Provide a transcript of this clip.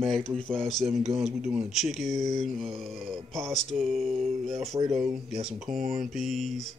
Mag 357 Guns. We doing chicken, pasta, Alfredo. Got some corn, peas.